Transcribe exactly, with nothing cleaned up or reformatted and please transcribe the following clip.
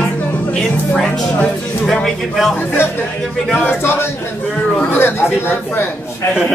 In French, then we can know. Then we know. So that you can, you can easily learn French.